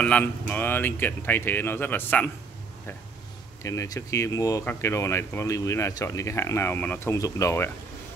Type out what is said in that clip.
Lăn nó linh kiện thay thế nó rất là sẵn. Thế nên trước khi mua các cái đồ này các bác lưu ý là chọn những cái hãng nào mà nó thông dụng đồ ấy.